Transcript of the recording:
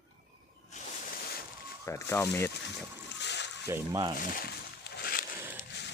8-9 เมตรครับ ใหญ่มากนะ